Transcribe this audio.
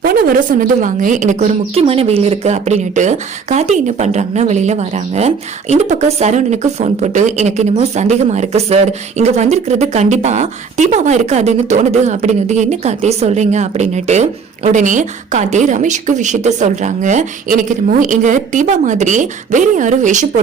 போன வர சொன்னது வாங்க, எனக்கு ஒரு முக்கியமான வேலை இருக்கு அப்படின்னுட்டு கார்த்தி என்ன பண்றாங்கன்னா வெளியில வராங்க. இந்த பக்கம் சரவணனுக்கு போன் போட்டு எனக்கு என்னமோ சந்தேகமா இருக்கு சார், இங்க வந்திருக்கிறது கண்டிப்பா தீபாவா இருக்காதுன்னு தோணுது அப்படின்னு. என்ன கார்த்தி சொல்றீங்க அப்படின்னுட்டு உடனே கார்த்தி ரமேஷுக்கு விஷயத்த சொல்றாங்க. எனக்கு என்னமோ இங்க தீபா மாதிரி வேற யாரும் வேஷம்.